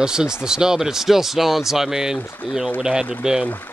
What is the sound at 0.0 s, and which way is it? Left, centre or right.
Speech, centre.